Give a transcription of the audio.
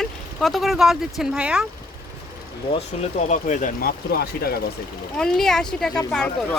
কত করে গজ দিচ্ছেন ভাইয়া? গজ শুনলে তো অবাক হয়ে যান, মাত্র 80 টাকা গজ এগুলো। অনলি 80 টাকা পার গজ।